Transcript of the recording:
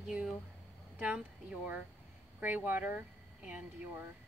You dump your gray water and your